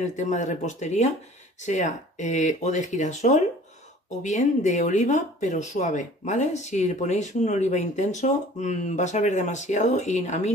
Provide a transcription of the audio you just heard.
El tema de repostería sea o de girasol o bien de oliva, pero suave, ¿vale? Si le ponéis un oliva intenso, va a saber demasiado y a mí.